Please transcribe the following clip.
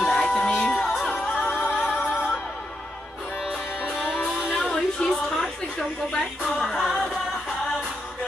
Back to me. Oh no, if she's toxic, don't go back to her.